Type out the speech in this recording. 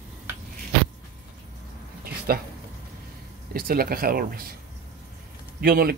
Aquí está. Esta es la caja de válvulas. Yo no le